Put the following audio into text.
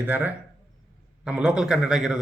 ಇದ್ದಾರೆ. ನಮ್ಮ local candidate ಆಗಿರೋದು.